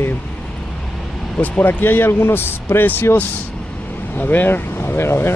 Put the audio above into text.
Pues por aquí hay algunos precios. A ver, a ver, a ver.